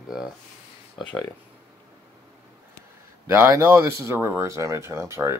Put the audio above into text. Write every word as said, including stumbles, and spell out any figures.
Uh, I'll show you. Now, I know this is a reverse image, and I'm sorry.